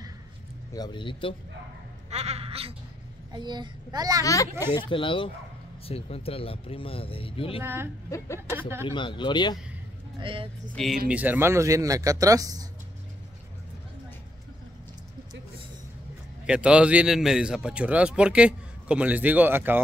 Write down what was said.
Gabrielito. Hola. Y de este lado se encuentra la prima de Yuli, su prima Gloria. Y mis hermanos vienen acá atrás. Que todos vienen medio apachurrados porque, como les digo, acabamos.